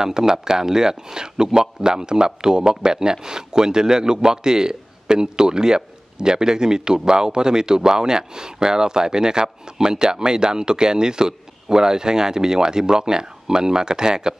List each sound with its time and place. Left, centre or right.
0.0 s speech: centre